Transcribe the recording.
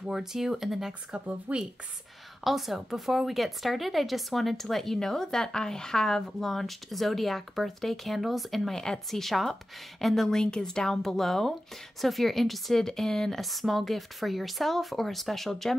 Towards you in the next couple of weeks. Also, before we get started, I just wanted to let you know that I have launched Zodiac birthday candles in my Etsy shop, and the link is down below. So if you're interested in a small gift for yourself or a special